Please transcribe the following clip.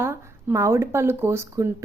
మామిడి పళ్ళు కోసుకుంటూ.